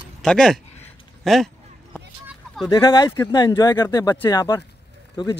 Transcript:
थक गए हैं? तो देखा गाइस कितना एंजॉय करते हैं बच्चे यहाँ पर, क्योंकि।